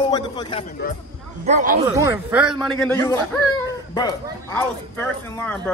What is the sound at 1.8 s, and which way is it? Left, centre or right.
A man's voice, centre.